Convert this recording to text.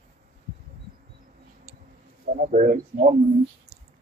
Annabelle, morning.